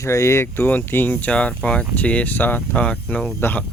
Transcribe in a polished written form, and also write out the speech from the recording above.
1, 2, 3, 4, 5, 6, 7, 8, 9, 10.